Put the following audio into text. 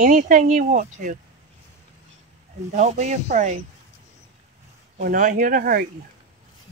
Anything you want to. And don't be afraid. We're not here to hurt you.